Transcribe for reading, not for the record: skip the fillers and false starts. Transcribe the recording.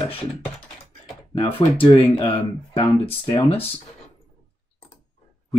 Session. Now, if we're doing bounded staleness, we